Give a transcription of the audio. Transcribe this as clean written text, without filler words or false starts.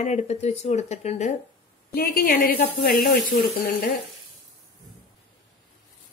അടുപ്പത്ത് വെച്ച് കൊടുത്തിട്ടുണ്ട്. ഇതിലേക്ക് ഞാനൊരു കപ്പ് വെള്ളം ഒഴിച്ചു കൊടുക്കുന്നുണ്ട്.